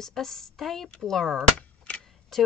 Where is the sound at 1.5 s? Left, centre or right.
Left.